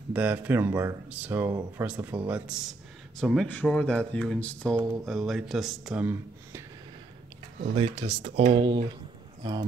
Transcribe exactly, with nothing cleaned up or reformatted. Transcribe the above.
The firmware. So first of all, let's so make sure that you install the latest um, latest all um,